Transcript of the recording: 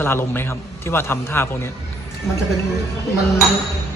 Slalom ไหมครับ ที่ว่าทำท่าพวกเนี้ย มันจะเป็นมัน